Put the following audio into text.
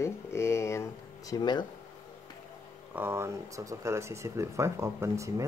In Gmail on Samsung Galaxy Z Flip 5, open Gmail.